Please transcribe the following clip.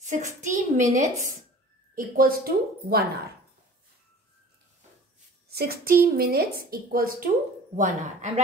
60 minutes equals to 1 hour. 60 minutes equals to 1 hour. I'm